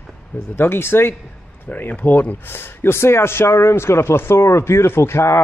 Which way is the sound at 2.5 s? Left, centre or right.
Left.